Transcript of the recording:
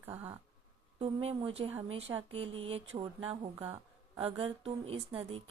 कहा, तुम्हें मुझे हमेशा के लिए छोड़ना होगा। अगर तुम इस नदी।